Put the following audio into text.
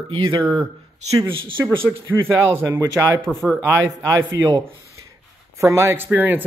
Either Super Slick 2000, which I prefer, I feel from my experience.